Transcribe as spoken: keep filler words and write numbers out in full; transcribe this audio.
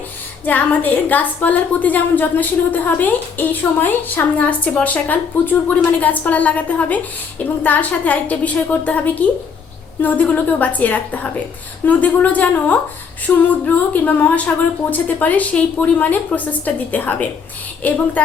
যে আমাদের গাছপালার প্রতি যেমন যত্নশীল হতে হবে, এই সময় সামনে আসছে বর্ষাকাল, প্রচুর পরিমাণে গাছপালা লাগাতে হবে এবং তার সাথে আরেকটা বিষয় করতে হবে কি, নদীগুলোকেও বাঁচিয়ে রাখতে হবে। নদীগুলো যেন সমুদ্র কিংবা মহাসাগরে পৌঁছাতে পারে সেই পরিমাণে প্রসেসটা দিতে হবে এবং তার।